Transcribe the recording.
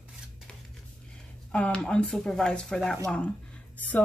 unsupervised for that long. So.